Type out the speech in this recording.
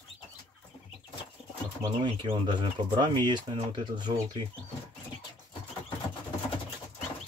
Лохманонький, он даже по браме есть, наверное, вот этот желтый.